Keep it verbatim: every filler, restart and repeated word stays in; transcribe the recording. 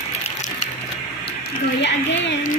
Goya again.